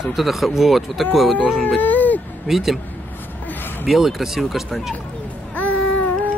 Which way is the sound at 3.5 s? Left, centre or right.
Left.